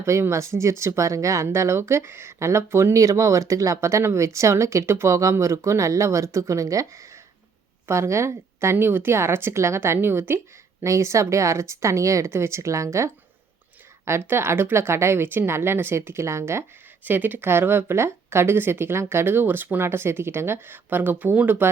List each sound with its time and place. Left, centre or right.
0.0 s speech: right
10.8 s speech: right
17.0 s speech: right